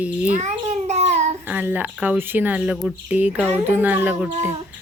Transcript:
അല്ല, കൗശി നല്ല കുട്ടി, ഗൗതു നല്ല കുട്ടി.